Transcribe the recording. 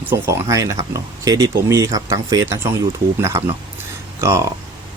ส่งของให้นะครับเนาะเครดิตผมมีครับทั้งเฟซทั้งช่อง YouTube นะครับเนาะ ก็